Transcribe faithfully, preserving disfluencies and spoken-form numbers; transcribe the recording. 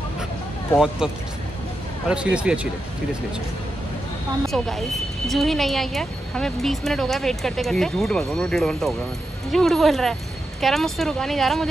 बहुत मतलब सीरियसली अच्छी है, सीरियसली अच्छी। सो गाइस जूही नहीं आई है, हमें बीस मिनट हो गए वेट करते करते। झूठ मत बोलो, डेढ़ घंटा हो गया। मैं झूठ बोल रहा है, कह रहा मुझसे रुका नहीं जा रहा मुझे।